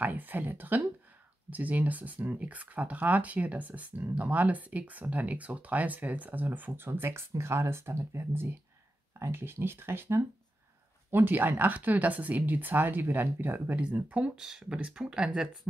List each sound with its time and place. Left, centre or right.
0.0 s speech: right